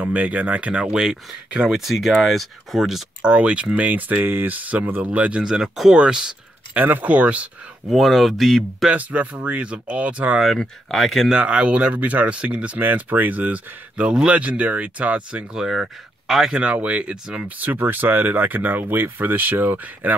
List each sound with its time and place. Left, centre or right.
0.0 s speech: right
1.8 s speech: centre
3.2 s speech: centre
5.4 s speech: centre
6.7 s speech: right
7.9 s speech: centre
8.9 s speech: right
10.4 s speech: centre
11.2 s speech: centre
15.5 s speech: centre
16.5 s speech: centre
17.6 s speech: right